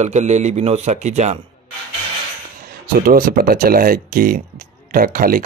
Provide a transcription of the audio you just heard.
कर ले ली विनोद शाह की जान। सूत्रों से पता चला है कि ट्रक खाली।